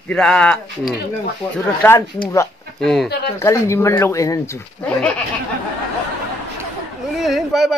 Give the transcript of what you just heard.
Tira. Churachandpur-a. Kan lim an lo en an chu. Luli hin bye bye.